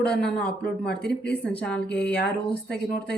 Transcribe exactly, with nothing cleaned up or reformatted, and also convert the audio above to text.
ಕೂಡ ನಾನು ಅಪ್ಲೋಡ್ ಮಾಡ್ತೀನಿ. ಪ್ಲೀಸ್ ನನ್ನ ಚಾನಲ್ಗೆ ಯಾರು ಹೊಸದಾಗಿ ನೋಡ್ತಾ.